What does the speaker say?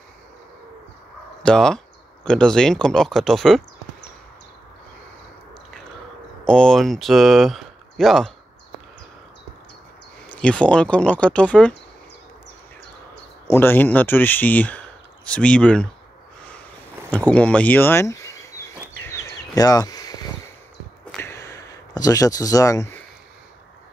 Da, könnt ihr sehen, kommt auch Kartoffel. Und ja, hier vorne kommt noch Kartoffel. Und da hinten natürlich die Zwiebeln. Dann gucken wir mal hier rein. Ja, was soll ich dazu sagen?